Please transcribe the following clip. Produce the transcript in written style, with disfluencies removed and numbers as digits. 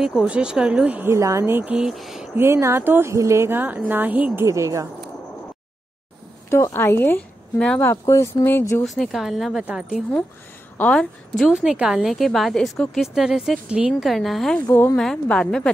कोशिश कर लूँ हिलाने की, ये ना तो हिलेगा ना ही गिरेगा। तो आइए मैं अब आपको इसमें जूस निकालना बताती हूँ और जूस निकालने के बाद इसको किस तरह से क्लीन करना है वो मैं बाद में।